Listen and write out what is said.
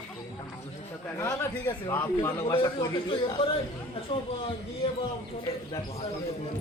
না না, ঠিক আছে। ভাব ভালোবাসা করিনি। এরপরে একসময় গিয়ে বা দেখো।